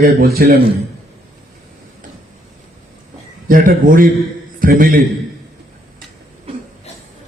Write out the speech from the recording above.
বলছিলেন উনি যে একটা গরিব ফ্যামিলির।